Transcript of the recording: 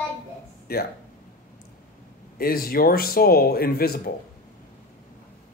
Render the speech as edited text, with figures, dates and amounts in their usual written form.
Read this. Yeah. Is your soul invisible?